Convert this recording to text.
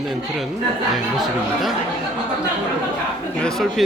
있는 그런 모습입니다. 솔핀.